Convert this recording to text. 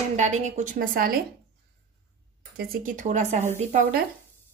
हम डालेंगे कुछ मसाले, जैसे कि थोड़ा सा हल्दी पाउडर,